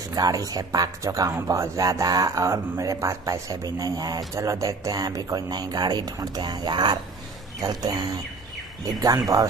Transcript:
गाड़ी से पक चुका हूँ बहुत ज़्यादा और मेरे पास पैसे भी नहीं है। चलो देखते हैं, अभी कोई नई गाड़ी ढूंढते हैं यार, चलते हैं। डिग्गन बहुत।